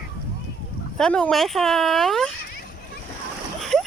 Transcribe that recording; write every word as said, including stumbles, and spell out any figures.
สนุกไหมคะ?